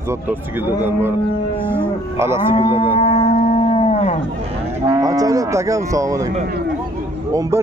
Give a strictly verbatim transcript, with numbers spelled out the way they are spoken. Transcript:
Zotdor sigirlardan bor. Ala sigirlardan. Qancha olyapti aka, assalomu alaykum? O'n bir.